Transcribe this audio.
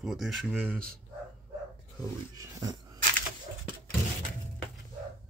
What the issue is. Holy shit.